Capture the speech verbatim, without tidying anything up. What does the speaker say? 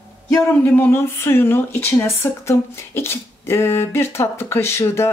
Yarım limonun suyunu içine sıktım. İki, bir tatlı kaşığı da